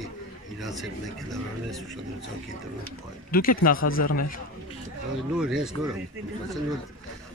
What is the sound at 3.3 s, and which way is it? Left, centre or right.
Speech, left.